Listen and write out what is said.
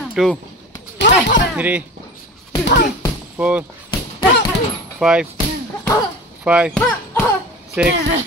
2 3 4 5 5 6।